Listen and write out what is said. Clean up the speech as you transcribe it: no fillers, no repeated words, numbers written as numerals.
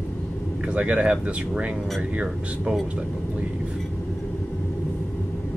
Because I got to have this ring right here exposed, I believe.